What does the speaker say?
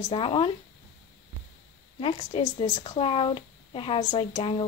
There's that one. Next is this cloud. It has like dangle.